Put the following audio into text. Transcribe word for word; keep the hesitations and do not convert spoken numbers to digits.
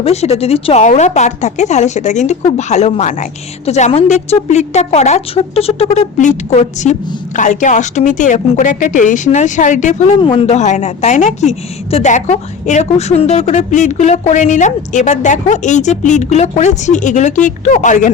সেটা যদি চওড়া পাড় থাকে তাহলে সেটা কিন্তু খুব ভালো মানায়। তো যেমন দেখছো প্লিটটা করা, ছোট্ট ছোট্ট করে প্লিট করছি। কালকে অষ্টমীতে এরকম করে একটা ট্রেডিশনাল শাড়ি ড্রেপ হলে মন্দ হয় না, তাই না কি? তো দেখো এরকম সুন্দর করে প্লিটগুলো করে নিলাম। এবার দেখো এই যে প্লিটগুলো করেছি এগুলোকে একটু অর্গানাইজ।